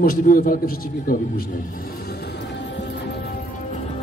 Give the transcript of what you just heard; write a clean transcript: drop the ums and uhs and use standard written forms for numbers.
Uniemożliwiły walkę przeciwnikowi później.